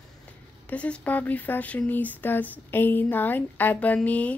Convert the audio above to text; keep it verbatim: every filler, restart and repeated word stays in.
This is Barbie Fashionistas eighty-nine Ebony.